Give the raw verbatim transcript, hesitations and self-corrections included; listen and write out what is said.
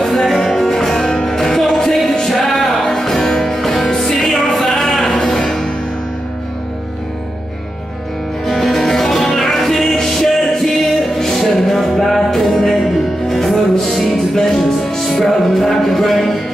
Flame. Don't take the child, the city on fire. Oh, I didn't shed a tear, shed enough by thin that you fertile seeds of vengeance sprouting like a grain.